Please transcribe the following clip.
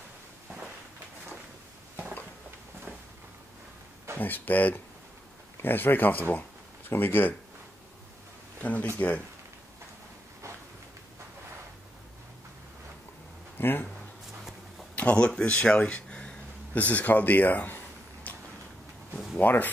Nice bed. Yeah, it's very comfortable. It's gonna be good. Gonna be good. Yeah. Oh, look, this Shelly. This is called the water.